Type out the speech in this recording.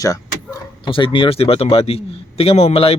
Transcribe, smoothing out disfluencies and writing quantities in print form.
Siya. Itong side mirrors, 'di ba? Itong body. Tingnan mo, malayo.